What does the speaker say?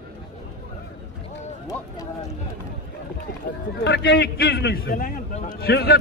Baraka 200 ming so'm. Sherzod.